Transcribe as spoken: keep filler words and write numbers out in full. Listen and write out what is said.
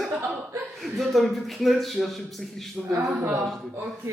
Ну там під кінець, що я ще психічно Ага, неврівноважений. Окей.